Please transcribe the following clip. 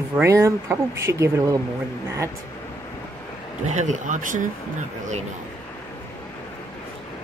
RAM, probably should give it a little more than that. Do I have the option? Not really, no.